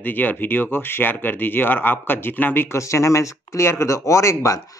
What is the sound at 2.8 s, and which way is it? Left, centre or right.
Speech, left.